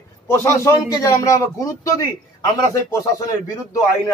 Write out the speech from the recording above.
প্রশাসনকে যে আমরা গুরুত্ব দিই, আমরা সেই প্রশাসনের বিরুদ্ধে আইন।